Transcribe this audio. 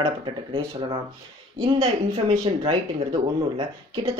கொண்டாடப்பட்டுருக்குன்னே சொல்லலாம். இந்த இன்ஃபர்மேஷன் ரைட்டுங்கிறது ஒன்றும் இல்லை, கிட்டத்தட்ட.